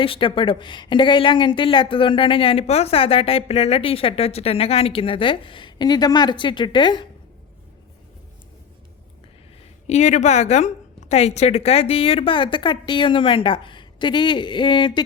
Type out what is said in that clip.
ഇഷ്ടപ്പെടും. എന്റെ കയ്യിൽ അങ്ങനത്തെ ഇല്ലാത്തതുകൊണ്ടാണ് ഞാനിപ്പോൾ സാധാ ടൈപ്പിലുള്ള ടീഷർട്ട് വെച്ചിട്ട് തന്നെ കാണിക്കുന്നത്. ഇനി ഇത് മറിച്ചിട്ടിട്ട് ഈ ഒരു ഭാഗം തയ്ച്ചെടുക്കുക. ഇത് ഈ ഒരു ഭാഗത്ത് കട്ട് ചെയ്യൊന്നും വേണ്ട, ഇത്തിരി.